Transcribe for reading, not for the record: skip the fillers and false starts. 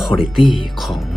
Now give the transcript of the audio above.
คุณภาพของ